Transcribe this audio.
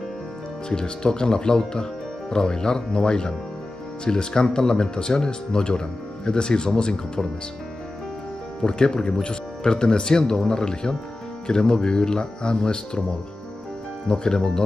Si les tocan la flauta para bailar, no bailan. Si les cantan lamentaciones, no lloran. Es decir, somos inconformes. ¿Por qué? Porque muchos, perteneciendo a una religión, queremos vivirla a nuestro modo. No queremos normas.